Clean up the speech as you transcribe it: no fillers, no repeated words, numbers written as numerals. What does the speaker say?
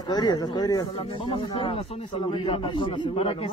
Cuadrillas, las cuadrillas. Vamos a estar en la zona de seguridad para que